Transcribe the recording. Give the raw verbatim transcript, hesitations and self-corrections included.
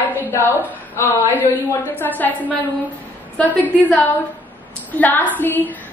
I picked out. Uh, I really wanted such lights in my room, so I picked these out. Lastly,